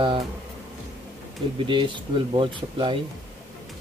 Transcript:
LVDS 12 volt supply.